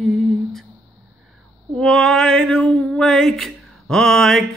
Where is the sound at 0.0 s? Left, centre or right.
Centre.